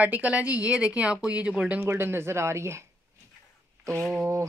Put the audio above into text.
Article है जी, ये देखें आपको ये जो गोल्डन गोल्डन नज़र आ रही है, तो।